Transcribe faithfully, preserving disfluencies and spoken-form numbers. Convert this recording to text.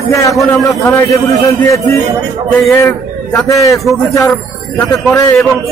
এখন আমরা থানায় ডেপুটেশন দিয়েছি যে এর যাতে সুবিচার যাতে করে এবং।